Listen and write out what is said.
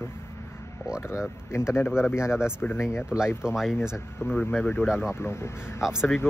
और इंटरनेट वगैरह भी यहाँ ज़्यादा स्पीड नहीं है, तो लाइव तो हम आ ही नहीं सकते, तो मैं वीडियो डाल रहा हूँ आप लोगों को। आप सभी को।